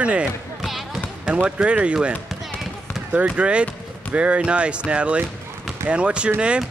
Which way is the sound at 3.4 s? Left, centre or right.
Centre.